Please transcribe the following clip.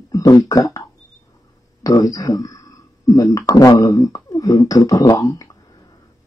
លុយកាក់ ដោយតែមិនខ្វល់រឿងធ្វើប្លង់។